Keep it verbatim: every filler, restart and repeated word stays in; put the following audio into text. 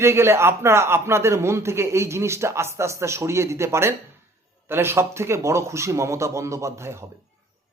গেলে আপনারা আপনাদের মন থেকে এই জিনিসটা আস্তে আস্তে সরিয়ে দিতে পারেন, তাহলে সব থেকে বড় খুশি মমতা বন্দ্যোপাধ্যায় হবে।